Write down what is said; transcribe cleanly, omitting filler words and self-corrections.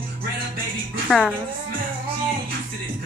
Red up, baby blue. Huh. She ain't used to this.